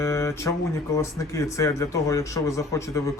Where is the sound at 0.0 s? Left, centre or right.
Centre.